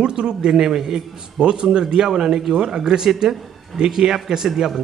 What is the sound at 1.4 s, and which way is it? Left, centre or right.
Speech, right.